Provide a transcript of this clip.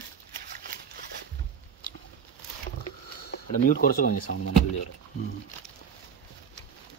ଏଟା ମ୍ୟୁଟ୍ କରୁଛ କେଁ ସାଉଣ୍ଡ ମାନେ ଭିଡ଼ିଓର?